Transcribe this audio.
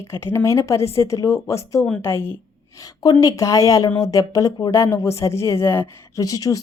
కఠినమైన పరిస్థితులు వస్తూ ఉంటాయి. కొన్ని గాయాలను, దెబ్బలు కూడా నువ్వు రుచి.